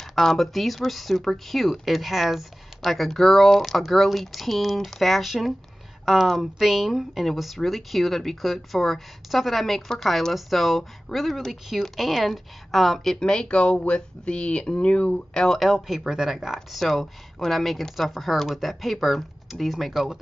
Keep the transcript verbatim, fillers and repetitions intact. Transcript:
Um, but these were super cute. It has like a girl, a girly teen fashion um, theme, and it was really cute. It'd be good for stuff that I make for Kyla. So really, really cute. And um, it may go with the new L L paper that I got. So when I'm making stuff for her with that paper, these may go with